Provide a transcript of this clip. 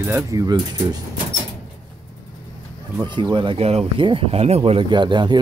Love you roosters. I'm going to see what I got over here. I know what I got down here.